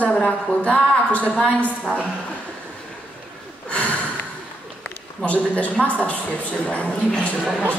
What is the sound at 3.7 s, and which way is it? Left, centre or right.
Snort, left.